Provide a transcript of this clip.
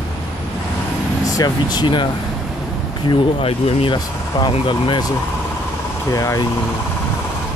Si avvicina più ai 2000 pound al mese che ai